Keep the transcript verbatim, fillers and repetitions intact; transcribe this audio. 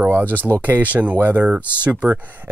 For a while, just location, weather, super.